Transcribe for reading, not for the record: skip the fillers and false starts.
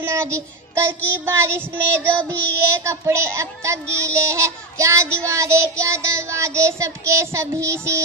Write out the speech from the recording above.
दी। कल की बारिश में जो भीगे कपड़े अब तक गीले हैं। क्या दीवारें क्या दरवाजे सबके सभी।